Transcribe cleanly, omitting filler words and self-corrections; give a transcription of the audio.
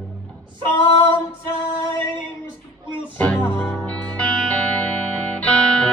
Sometimes we'll start.